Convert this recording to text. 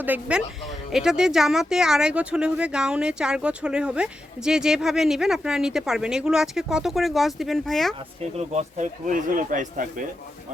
দেখবেন, এটাতে জামাতে 2.5 গজ হলে হবে, গাউনে 4 গজ হলে হবে। যে যেভাবে নেবেন আপনারা নিতে পারবেন। এগুলো আজকে কত করে গজ দিবেন ভাইয়া? আজকে এগুলো গজ থাকবে, খুবই রিজনেবল প্রাইস থাকবে।